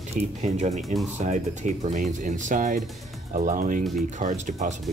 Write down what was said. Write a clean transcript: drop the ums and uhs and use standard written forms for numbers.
Tape hinge on the inside, the tape remains inside, allowing the cards to possibly